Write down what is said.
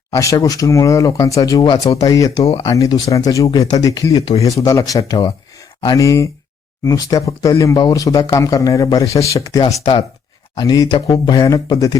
अशा गोष्टींमुळे लोकांचा जीव वाचवताही येतो आणि दुसऱ्यांचा जीव घेता देखील येतो, हे सुद्धा लक्षात ठेवा. आणि नुसत्या फक्त लिंबावर सुद्धा काम करणाऱ्या बऱ्याचशा शक्ती असतात आणि त्या खूप भयानक पद्धतीने.